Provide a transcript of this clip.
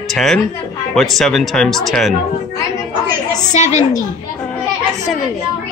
10? What's 7 times 10? 70. 70.